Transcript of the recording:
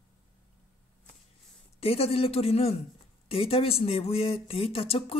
데이터 디렉토리는 데이터베이스 내부의 데이터 접근.